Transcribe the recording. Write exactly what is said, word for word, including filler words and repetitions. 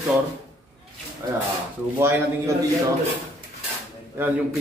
Ayan, so buhayin natin ito dito. Ayan, yung